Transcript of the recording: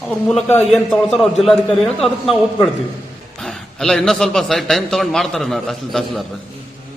ಅವ್ರ ಮೂಲಕ ಏನು ತಗೊಳ್ತಾರೋ ಅವ್ರ ಜಿಲ್ಲಾಧಿಕಾರಿ ಹೇಳ್ತಾರೆ, ಅದಕ್ಕೆ ನಾವು ಒಪ್ಕೊಳ್ತೀವಿ. ಅಲ್ಲ, ಇನ್ನೂ ಸ್ವಲ್ಪ ಟೈಮ್ ತಗೊಂಡು ಮಾಡ್ತಾರೆ ತಹಸೀಲ್ದಾರ್.